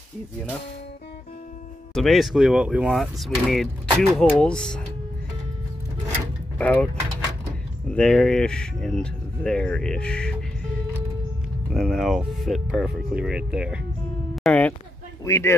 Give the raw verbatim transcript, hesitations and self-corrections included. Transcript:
Easy enough. So basically what we want is we need two holes about there-ish and there-ish. And then that'll fit perfectly right there. All right, we did.